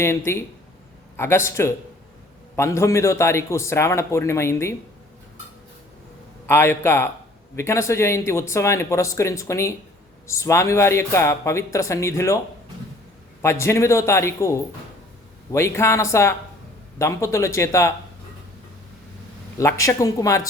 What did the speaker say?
జయంతి August 19వ తారీఖు శ్రావణ పూర్ణిమ అయింది. ఆ యొక్క విఖనస జయంతి ఉత్సవాన్ని పురస్కరించుకుని స్వామివారి యొక్క పవిత్ర సన్నిధిలో 18వ తారీఖు వైఖానస దంపతుల చేత లక్ష కుంకుమార్చన.